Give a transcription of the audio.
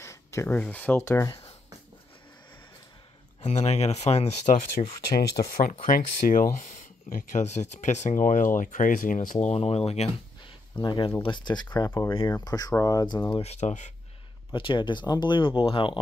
Get rid of a filter. And then I gotta find the stuff to change the front crank seal because it's pissing oil like crazy and it's low on oil again. And I gotta list this crap over here, push rods and other stuff. But yeah, it is unbelievable how